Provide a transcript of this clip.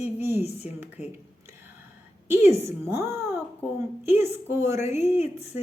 Вісімки. І з маком, і з корицею.